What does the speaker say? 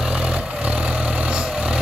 (no speech)